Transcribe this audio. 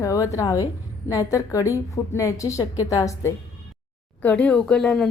हलवत राहावे, नाहीतर कढी फुटण्याची शक्यता असते. कढी उकळल्यानंतर.